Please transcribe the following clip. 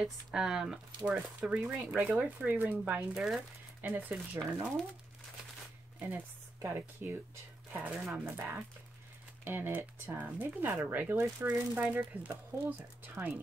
It's for a three-ring, regular three-ring binder, and it's a journal, and it's got a cute pattern on the back. And it, maybe not a regular three-ring binder because the holes are tiny.